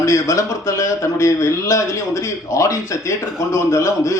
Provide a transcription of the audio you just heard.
தன்னுடைய விளம்பரத்தில், தன்னுடைய எல்லா இதுலேயும் வந்துட்டு ஆடியன்ஸை தேட்டருக்கு கொண்டு வந்தாலும் வந்து.